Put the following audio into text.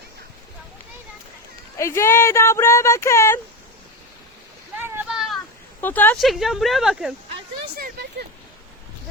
Ece daha buraya bakın. Merhaba. Fotoğraf çekeceğim, buraya bakın. Arkadaşlar bakın.